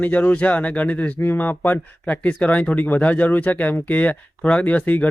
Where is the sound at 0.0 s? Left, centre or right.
Left.